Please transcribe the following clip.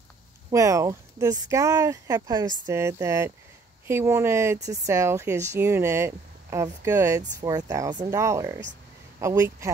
Well, this guy had posted that he wanted to sell his unit of goods for $1,000. A week